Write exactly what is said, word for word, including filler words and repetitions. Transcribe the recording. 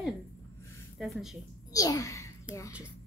Doesn't she? Yeah. Yeah.